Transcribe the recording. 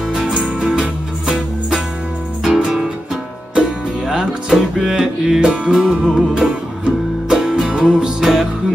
Я к тебе иду, у всех.